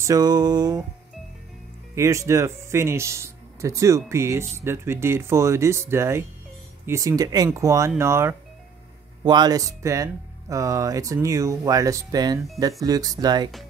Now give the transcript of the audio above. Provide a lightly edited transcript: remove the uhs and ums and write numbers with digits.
So here's the finished tattoo piece that we did for this day using the Inkone Nar wireless pen. It's a new wireless pen that looks like